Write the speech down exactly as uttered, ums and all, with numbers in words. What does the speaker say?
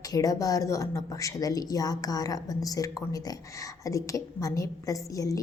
ಕೆಡಬಾರದು ಅನ್ನೋ ಪಕ್ಷದಲ್ಲಿ ಯಾಕಾರ ಬಂದು ಸೇರಿಕೊಂಡಿದೆ. ಅದಕ್ಕೆ ಮನೆ ಪ್ಲಸ್ ಯಲ್ಲಿ.